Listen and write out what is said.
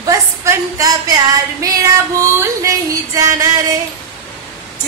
बचपन का प्यार मेरा भूल नहीं जाना रे।